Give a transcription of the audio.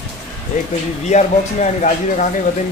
एक तो जी VR box में आनी राजी रो कां कई वतन।